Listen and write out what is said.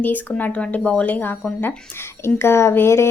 తీసుకున్నటువంటి బౌలే కాకుండా ఇంకా వేరే.